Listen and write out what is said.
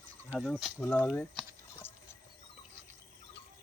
ঢ্যাঁড়স খোলা হবে।